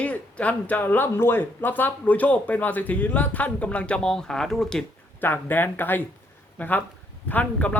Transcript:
ท่านจะร่ำรวยรับทรัพย์รวยโชคเป็นมหาเศรษฐีและท่านกำลังจะมองหาธุรกิจจากแดนไกล นะครับ ท่านกำลัง